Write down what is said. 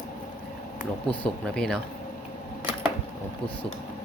หลวงปู่สุขนะพี่เนาะ หลวงปู่สุข